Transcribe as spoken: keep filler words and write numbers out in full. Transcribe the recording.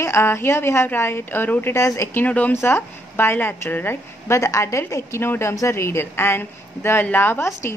Uh, here we have right, uh, wrote it as echinoderms are bilateral, right? But the adult echinoderms are radial, and the larva stage.